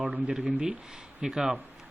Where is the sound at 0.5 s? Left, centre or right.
Right.